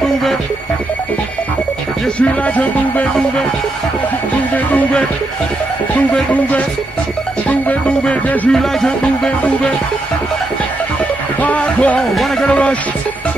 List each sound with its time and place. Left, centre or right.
0.0 s music: centre
2.1 s speech: left
8.5 s music: centre
11.4 s music: left